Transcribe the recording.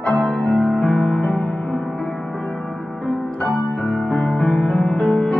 (no speech)